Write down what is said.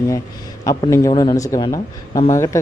அப்படி நீங்கள் ஒன்றும் நினச்சிக்க வேண்டாம். நம்மக்கிட்ட.